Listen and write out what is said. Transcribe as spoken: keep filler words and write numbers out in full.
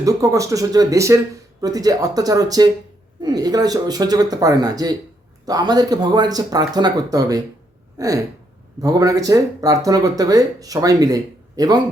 দুঃখ কষ্ট সহ্য, দেশের প্রতি যে অত্যাচার হচ্ছে, এগুলো সহ্য করতে পারে না। যে তো আমাদেরকে ভগবানের কাছে প্রার্থনা করতে হবে, হ্যাঁ, ভগবানের কাছে প্রার্থনা করতে হবে সবাই মিলে এবং।